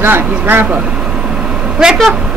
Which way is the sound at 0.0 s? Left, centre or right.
Right.